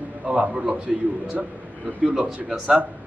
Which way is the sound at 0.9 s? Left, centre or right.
Centre.